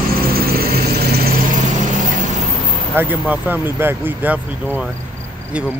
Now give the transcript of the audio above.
I get my family back, we definitely doing even